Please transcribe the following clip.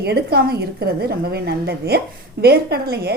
எடுக்காமல் இருக்கிறது ரொம்பவே நல்லது. வேர்க்கடலையை